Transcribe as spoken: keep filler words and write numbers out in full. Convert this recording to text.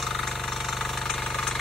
(no speech)